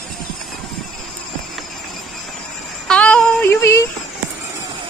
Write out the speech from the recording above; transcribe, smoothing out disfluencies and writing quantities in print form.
आओ UV.